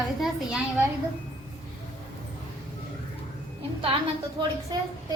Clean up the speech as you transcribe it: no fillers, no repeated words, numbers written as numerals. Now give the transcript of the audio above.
વધ્યા છે, અહીં વાવી દઉં. એમ તો આમાં તો થોડીક છે.